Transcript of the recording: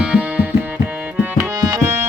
(no speech)